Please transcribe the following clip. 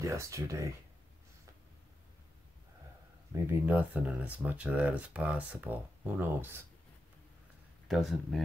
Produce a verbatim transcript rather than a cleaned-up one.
Yesterday. Maybe nothing and as much of that as possible. Who knows? Doesn't matter.